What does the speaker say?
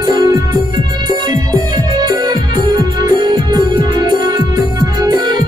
(no speech)